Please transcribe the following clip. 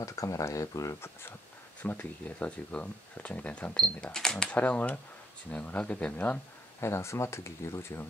스마트 카메라 앱을 스마트 기기에서 지금 설정이 된 상태입니다. 촬영을 진행을 하게 되면 해당 스마트 기기로 지금.